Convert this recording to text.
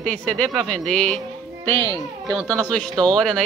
Tem CD para vender, tem contando a sua história, não é?